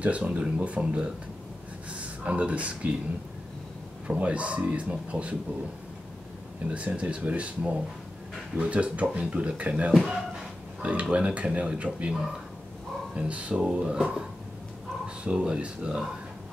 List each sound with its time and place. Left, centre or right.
0.0 s speech: right
4.1 s speech: right
6.7 s speech: right
13.1 s speech: right
15.2 s speech: centre